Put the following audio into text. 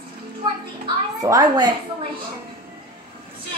So I went.